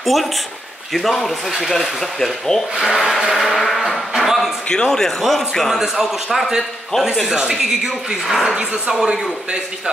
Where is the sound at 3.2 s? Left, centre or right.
Centre.